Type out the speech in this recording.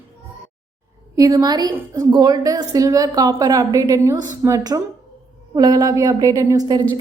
இது மாதிரி gold, silver, copper updated news மற்றும் உலகளாவிய அப்டேட்டட் நியூஸ் தெரிஞ்சுக்க.